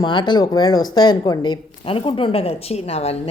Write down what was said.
మాటలు ఒకవేళ వస్తాయనుకోండి, అనుకుంటుంటాం కదా, ఛీ నా వల్ల.